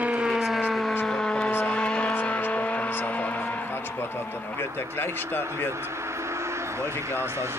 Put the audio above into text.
Sportkommissar, internationaler Sportkommissar, vor allem auch im Kartsport hat, dann wird der gleich starten wird. Wolfi Glas also.